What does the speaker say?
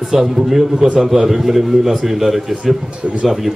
Oustaz bu mi yor micro central bi rek ma ne nuyu naa Serigne Daara Thiès yëpp, gis naa fi ñu.